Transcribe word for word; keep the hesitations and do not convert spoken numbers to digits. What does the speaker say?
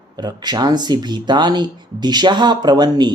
रक्षांसि भीतानि दिशः प्रवन्नि.